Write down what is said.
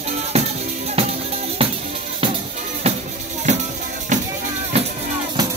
(no speech)